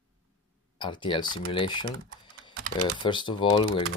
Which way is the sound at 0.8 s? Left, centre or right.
Centre.